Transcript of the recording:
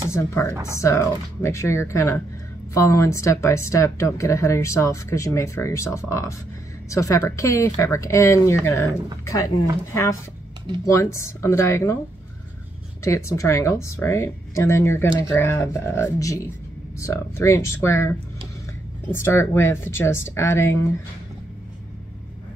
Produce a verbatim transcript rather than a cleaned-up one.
And parts. So make sure you're kind of following step by step. Don't get ahead of yourself because you may throw yourself off. So fabric K, fabric N, you're gonna cut in half once on the diagonal to get some triangles, right? And then you're gonna grab uh, G. So three inch square, and start with just adding